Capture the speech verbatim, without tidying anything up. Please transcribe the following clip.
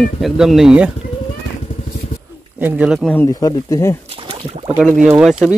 एकदम नहीं है। एक झलक में हम दिखा देते हैं, पकड़ दिया हुआ है सभी।